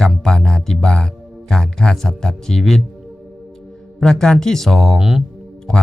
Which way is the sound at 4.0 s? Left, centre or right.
Centre.